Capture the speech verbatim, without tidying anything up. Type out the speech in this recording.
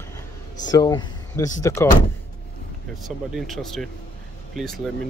So this is the car. If somebody interested, please let me know.